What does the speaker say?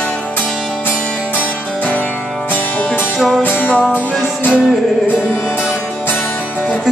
Поки щось нам весни, поки.